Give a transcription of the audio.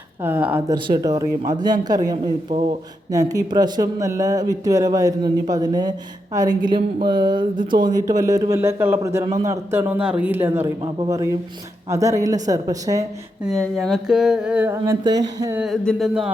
ആദർശ് കേട്ടോ പറയും, അത് ഞങ്ങൾക്കറിയാം, ഇപ്പോൾ ഞങ്ങൾക്ക് ഈ പ്രാവശ്യം നല്ല വിറ്റ് വരവായിരുന്നു, ഇനിയിപ്പോൾ അതിന് ആരെങ്കിലും ഇത് തോന്നിയിട്ട് വല്ലവരും വല്ല കള്ളപ്രചരണം നടത്തണമെന്ന് അറിയില്ല എന്ന് പറയും. അപ്പോൾ പറയും, അതറിയില്ല സാർ, പക്ഷേ ഞങ്ങൾക്ക് അങ്ങനത്തെ ഇതിന്റെ ഒന്നും.